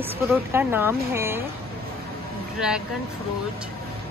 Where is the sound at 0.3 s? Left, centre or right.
Centre.